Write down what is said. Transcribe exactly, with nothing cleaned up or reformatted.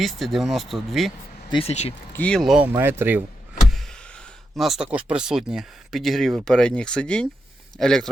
двісті дев'яносто дві тисячі кілометрів. У нас також присутні підігріви передніх сидінь, електро.